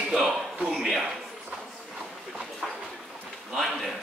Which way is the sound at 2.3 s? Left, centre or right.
Centre.